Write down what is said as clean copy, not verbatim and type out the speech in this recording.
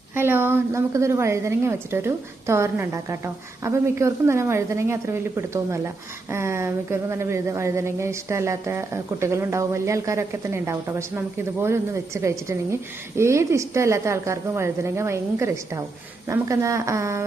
Hello, നമുക്കിതൊരു വഴുതനങ്ങ വെച്ചിട്ടൊരു തോരൻ ഉണ്ടാക്കാം കേട്ടോ. അപ്പോൾ മിക്കവർക്കും തന്നെ വഴുതനങ്ങ അത്ര വലിയ പിടുത്തമൊന്നുമല്ല. മിക്കവർക്കും തന്നെ വഴുതനങ്ങ ഇഷ്ടമല്ലാത്ത കുട്ടികളുണ്ടാവും, വലിയ ആൾക്കാരൊക്കെ തന്നെ ഉണ്ടാവും കേട്ടോ. പക്ഷെ നമുക്ക് ഇതുപോലെ ഒന്ന് വെച്ച് കഴിച്ചിട്ടുണ്ടെങ്കിൽ ഏത് ഇഷ്ടമല്ലാത്ത ആൾക്കാർക്കും വഴുതനങ്ങ ഭയങ്കര ഇഷ്ടമാവും. നമുക്കെന്നാൽ.